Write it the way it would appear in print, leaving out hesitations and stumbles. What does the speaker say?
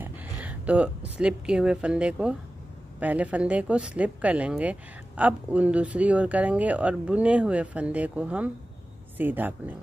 तो स्लिप किए हुए फंदे को, पहले फंदे को स्लिप कर लेंगे, अब उन दूसरी ओर करेंगे और बुने हुए फंदे को हम सीधा बुनेंगे।